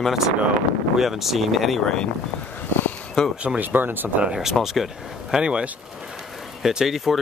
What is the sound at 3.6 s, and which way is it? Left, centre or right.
Speech, right.